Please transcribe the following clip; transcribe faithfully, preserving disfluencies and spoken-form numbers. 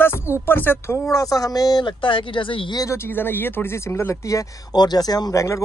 बस ऊपर से थोड़ा सा हमें लगता है कि जैसे ये जो चीज़ है ना, ये थोड़ी सी सिमिलर लगती है, और जैसे हम रैंगलर को।